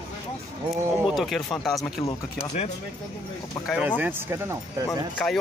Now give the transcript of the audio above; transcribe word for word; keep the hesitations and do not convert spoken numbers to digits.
Olha o motoqueiro fantasma que louco aqui, ó. duzentos. Opa, caiu alguma? trezentos e cinquenta não. trezentos. Mano, caiu.